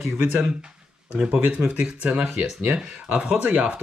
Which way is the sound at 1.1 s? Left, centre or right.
Right.